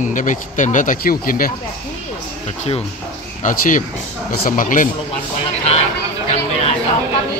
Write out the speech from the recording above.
ได้ไปเต้นได้ตะคริวกินได้ ตะคริว อาชีพสมัครเล่น วันวันละค่าจำไม่ได้แล้ว